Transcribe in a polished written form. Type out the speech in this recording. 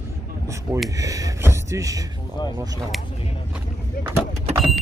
Дискои Престиж, балонош нав.